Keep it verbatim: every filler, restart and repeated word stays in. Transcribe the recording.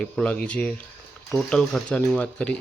પાઇપો લાગી છે. ટોટલ ખર્ચાની વાત કરીએ.